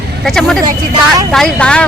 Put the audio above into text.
त्याच्यामध्ये डाळ.